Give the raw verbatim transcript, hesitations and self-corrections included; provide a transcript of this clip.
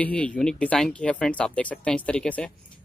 ही unique design की है friends, आप देख सकते हैं इस तरीके से।